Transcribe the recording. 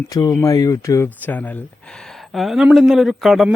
To my YouTube channel. നമ്മൾ ഇന്നലെ ഒരു കടന്ന